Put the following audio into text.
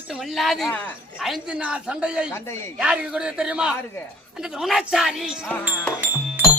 மட்டுமல்லாது 5 நாள் சண்டையை யாருக்கு கொடுத்தது தெரியுமா? அந்த துரோணாச்சாரி.